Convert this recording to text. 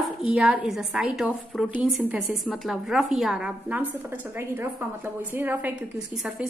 ER is a site of protein synthesis, मतलब rough ER, आप नाम से पता चल रहा है कि रफ का मतलब वो इसलिए रफ है क्योंकि उसकी सरफेस।